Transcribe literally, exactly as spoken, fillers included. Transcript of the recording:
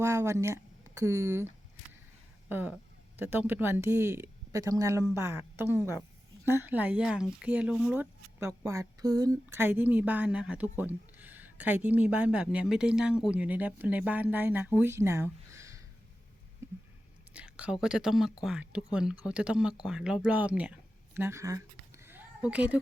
ว่าวันเนี้ยคือ เออจะต้องเป็นวันที่ไปทำงานลำบากต้องแบบนะหลายอย่างเคลียร์โรงรถแบบกวาดพื้นใครที่มีบ้านนะคะ ทุกคน ใครที่มีบ้านแบบเนี้ยไม่ได้นั่งอุ่นอยู่ในในบ้านได้นะอุ้ยหนาว เขาก็จะต้องมากวาดทุกคนเขาจะต้องมากวาดรอบๆเนี่ยนะคะ โอเคทุก